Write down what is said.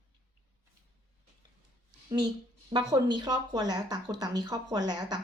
มีบางคนมีครอบครัวแล้ว ต่างคนต่างมีครอบครัวแล้วต่าง